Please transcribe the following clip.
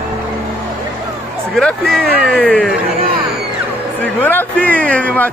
Segura firme! Segura firme, Matheus.